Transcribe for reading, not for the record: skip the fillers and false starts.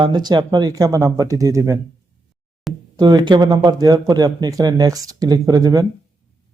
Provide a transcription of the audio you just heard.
তার নিচে আপনার ইকামা নাম্বারটি দিয়ে দিবেন। তো ইকামা নাম্বার দেওয়ার পরে আপনি এখানে নেক্সট ক্লিক করে দিবেন।